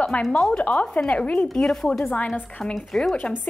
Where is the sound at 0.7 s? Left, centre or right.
Left.